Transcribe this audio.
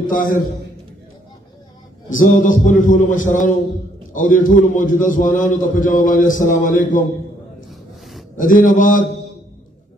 طاهر، زه د خپل ټولو مشرانو او د ټولو موجوده ځوانانو ته په جواب باندې السلام علیکم. د دې نه بعد.